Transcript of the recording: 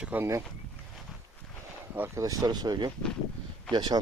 Anlayan arkadaşlara söylüyorum. Yaşam.